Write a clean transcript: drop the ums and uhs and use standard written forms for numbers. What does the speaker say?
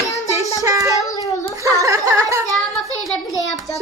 Muhteşem. Şey oluyoruz arkadaşlar. Masayı da bile yapacağız.